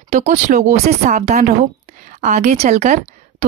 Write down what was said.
तो कुछ लोगों से सावधान रहो, आगे चलकर।